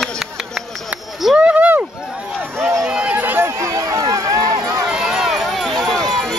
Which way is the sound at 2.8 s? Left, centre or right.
Centre.